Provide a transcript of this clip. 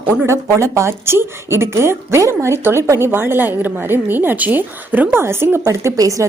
உன்னோட பொழப்பாச்சி, இதுக்கு வேற மாதிரி தொழில் பண்ணி வாழலாம்ங்கிற மாதிரி மீனாட்சி ரொம்ப அசிங்கப்படுத்தி பேசுற.